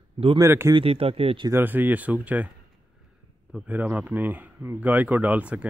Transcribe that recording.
धूप में रखी हुई थी ताकि अच्छी तरह से ये सूख जाए, तो फिर हम अपनी गाय को डाल सकें।